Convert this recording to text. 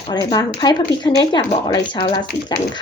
อะไรบ้างไพ่พระพิฆเนศอยากบอกอะไรชาวราศีกันย์คะ